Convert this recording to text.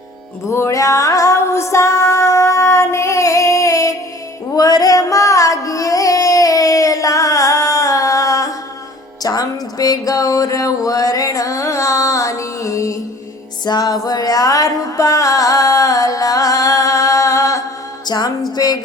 भोळ्या उसाने वर मागेला, चांपे गौर वर्ण आणि सावळ्या रूपाला, चांपे.